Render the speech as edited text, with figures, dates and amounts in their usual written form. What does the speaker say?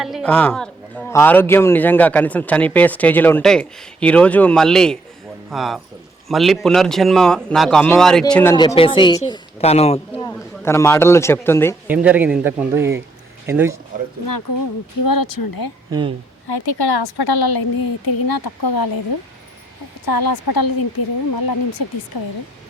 ఆరోగ్యం నిజంగా కనీసం చనిపోయే స్టేజ్లో ఉంటే ఈరోజు మళ్ళీ పునర్జన్మ నాకు అమ్మవారు ఇచ్చిందని చెప్పేసి తను తన మాటల్లో చెప్తుంది. ఏం జరిగింది ఇంతకుముందు? ఎందుకు? నాకు ఫీవర్ వచ్చి ఉండే. అయితే ఇక్కడ హాస్పిటల్లో ఎన్ని తిరిగినా తక్కువ కాలేదు. చాలా హాస్పిటల్ దింపారు, మళ్ళీ నిమిషం తీసుకుపోయారు.